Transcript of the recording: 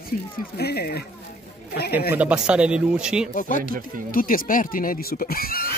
Sì. A tempo ad abbassare le luci. Oh, qua tutti esperti, né, di super.